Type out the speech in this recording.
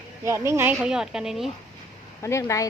หยอดนี่ไงเขาหยอดกันในนี้ เขาเรียกได